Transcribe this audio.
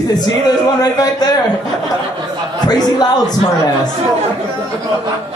See, there's one right back there. Crazy loud, smartass.